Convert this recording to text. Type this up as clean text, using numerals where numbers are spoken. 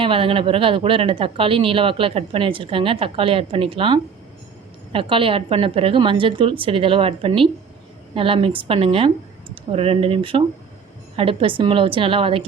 வதங்கின பிறகு அது கூட 2 தக்காளி நீல வாக்கில் கட் பண்ணி வச்சுருக்காங்க. தக்காளி ஆட் பண்ணிக்கலாம். தக்காளி ஆட் பண்ண பிறகு மஞ்சள் தூள் சிறிதளவு ஆட் பண்ணி நல்லா மிக்ஸ் பண்ணுங்கள். ஒரு 2 நிமிஷம் அடுப்பை சிம்மில் வச்சு நல்லா வதக்கி.